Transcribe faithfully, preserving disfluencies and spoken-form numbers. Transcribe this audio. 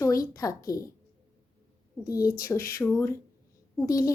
থাকে। দিয়েছ সুর, দিলে।